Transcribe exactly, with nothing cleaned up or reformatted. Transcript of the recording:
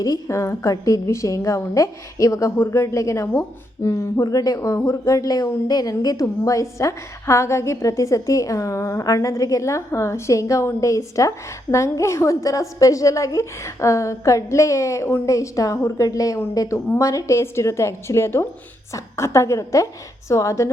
ಕಟ್ಟಿದ್ವಿ ಶೇಂಗಾ ಉಂಡೆ. ಇವಾಗ ಹುರ್ಗಡ್ಲೆಗೆ ನಾವು ಹುರ್ಗಡ್ಡೆ ಹುರ್ಗಡ್ಲೆ ಉಂಡೆ ನನಗೆ ತುಂಬ ಇಷ್ಟ. ಹಾಗಾಗಿ ಪ್ರತಿ ಸತಿ ಅಣ್ಣಂದ್ರಿಗೆಲ್ಲ ಶೇಂಗಾ ಉಂಡೆ ಇಷ್ಟ, ನನಗೆ ಒಂಥರ ಸ್ಪೆಷಲಾಗಿ ಕಡಲೆ ಉಂಡೆ ಇಷ್ಟ. ಹುರ್ಗಡ್ಲೆ ಉಂಡೆ ತುಂಬಾ ಟೇಸ್ಟ್ ಇರುತ್ತೆ ಆ್ಯಕ್ಚುಲಿ, ಅದು ಸಖತ್ತಾಗಿರುತ್ತೆ. ಸೊ ಅದನ್ನು.